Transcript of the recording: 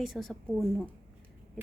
So, sa puno.